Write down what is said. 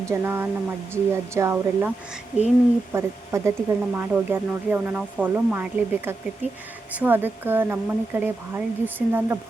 ಜನ, ನಮ್ಮ ಅಜ್ಜಿ ಅಜ್ಜ ಅವರೆಲ್ಲ ಏನು ಈ ಪದ್ಧತಿಗಳನ್ನ ಮಾಡಿ ಹೋಗ್ಯಾರ ನೋಡಿರಿ, ಅವನ್ನ ನಾವು ಫಾಲೋ ಮಾಡಲೇಬೇಕಾಗ್ತೈತಿ. ಸೊ ಅದಕ್ಕೆ ನಮ್ಮ ಮನೆ ಕಡೆ ಭಾಳ ದಿವ್ಸದಿಂದ ಅಂದ್ರೆ.